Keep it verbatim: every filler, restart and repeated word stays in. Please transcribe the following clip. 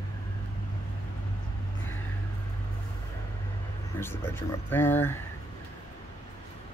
There's the bedroom up there.